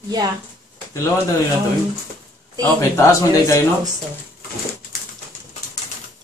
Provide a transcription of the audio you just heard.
Yeah. Tilawan dali na to eh. Okay, taas man day kayo, no? Also.